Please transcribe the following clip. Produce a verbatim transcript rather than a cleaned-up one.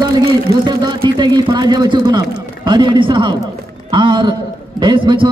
लगी जोसेफ दा ती तेगी पराजय बचू कना अड़ी अड़ी सारहाव और बेस बचो।